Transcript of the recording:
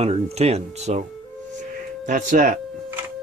110. So that's that.